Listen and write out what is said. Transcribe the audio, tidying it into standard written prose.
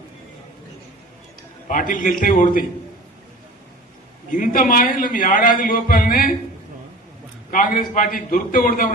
పార్టీలు గెలితే ఓడతాయి. ఇంత మాయలు ఏడాది లోపలనే కాంగ్రెస్ పార్టీ దొరికితే కొడతాం.